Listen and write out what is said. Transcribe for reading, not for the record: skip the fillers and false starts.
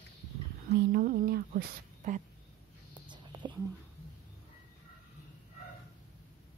Minum ini aku spet seperti ini.